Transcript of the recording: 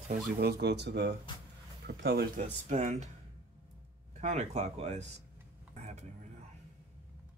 Tells you those go to the propellers that spin counterclockwise. Not happening right now.